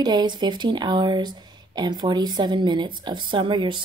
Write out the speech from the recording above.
Days, 15 hours, and 47 minutes of summer, your